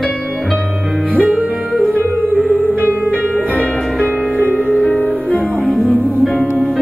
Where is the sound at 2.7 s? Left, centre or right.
Right.